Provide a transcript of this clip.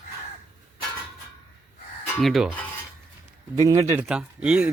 ഇങ്ങോട്ട് പോ. ഇതിങ്ങോട്ട് എടുത്താ. ഈ.